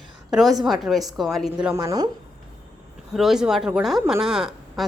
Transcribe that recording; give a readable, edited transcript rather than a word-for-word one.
Rose water వేసుకోవాలి. ఇందులో మనం రోజ్ వాటర్ కూడా మన